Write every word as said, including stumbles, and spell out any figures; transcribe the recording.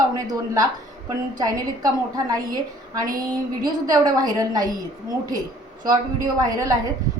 पावणे दोन लाख, पण चॅनेल इतका मोठा नाही आहे आणि व्हिडिओसुद्धा एवढे व्हायरल नाही आहेत मोठे. Short video viral आहेत.